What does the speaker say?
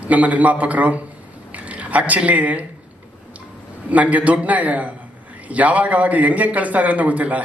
ನಮ್ಮ ನಿರ್ಮಾಪಕರು. ಆ್ಯಕ್ಚುಲಿ ನನಗೆ ದುಡ್ಡನ್ನ ಯಾವಾಗ ಯಾವಾಗ ಹೆಂಗೆ ಹೆಂಗೆ ಕಳಿಸ್ತಾರೆ ಅಂತ ಗೊತ್ತಿಲ್ಲ.